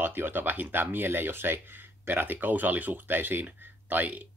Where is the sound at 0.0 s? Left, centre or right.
Right.